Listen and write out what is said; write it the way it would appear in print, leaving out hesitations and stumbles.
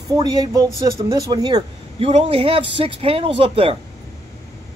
48 volt system, this one here, you would only have 6 panels up there.